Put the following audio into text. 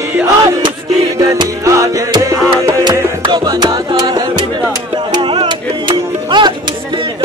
आज उसकी गली आ गए, जो बनाता है आज उसकी।